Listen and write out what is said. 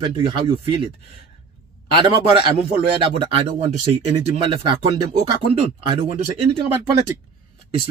To you how you feel it. Adama Barrow, a ye muŋ fo Lawyer Darboe, I don't want to say anything. N maŋ lafi ka condemn or ka condone. I don't want to say anything about politics. It's